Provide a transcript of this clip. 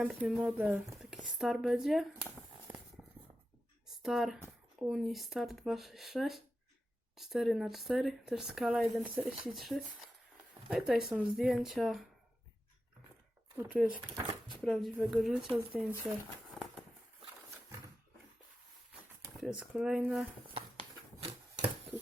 Następny model, taki Star będzie. Star Unistar 266 4x4, też skala 1,43. No i tutaj są zdjęcia. Bo tu jest z prawdziwego życia zdjęcie. Tu jest kolejne. Tu.